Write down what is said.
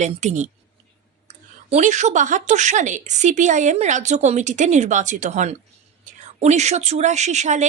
তিনি। 1972 সালে সিপিআইএম রাজ্য কমিটিতে নির্বাচিত হন। 1984 সালে।